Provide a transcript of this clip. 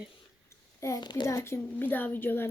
Evet, bir daha videolarda.